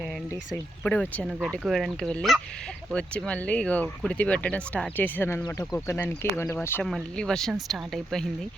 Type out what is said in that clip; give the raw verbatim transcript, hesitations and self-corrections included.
అండి. సో ఇప్పుడే వచ్చాను గడ్డి కోయడానికి వెళ్ళి వచ్చి మళ్ళీ ఇగో కుడితి పెట్టడం స్టార్ట్ చేశాను అనమాట ఒక్కొక్క దానికి. ఇగోండి వర్షం మళ్ళీ వర్షం స్టార్ట్ అయిపోయింది.